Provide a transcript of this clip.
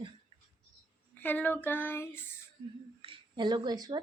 Hello guys. Hello guys, what?